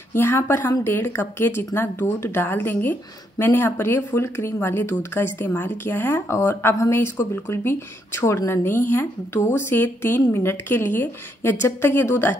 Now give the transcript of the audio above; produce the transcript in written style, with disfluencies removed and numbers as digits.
यहाँ पर हम 1.5 कप के जितना दूध डाल देंगे। मैंने यहाँ पर ये फुल क्रीम वाले दूध का इस्तेमाल किया है और अब हमें इसको बिल्कुल भी छोड़ना नहीं है। 2 से 3 मिनट के लिए या जब तक ये दूध।